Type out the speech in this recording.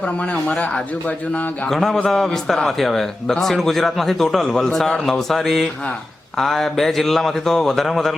પ્રમાણે અમારા આજુબાજુના ગામ ઘણા બધા વિસ્તારમાંથી આવે, દક્ષિણ ગુજરાતમાંથી ટોટલ વલસાડ, નવસારી, આ બે જિલ્લામાંથી તો વધારે વધારે.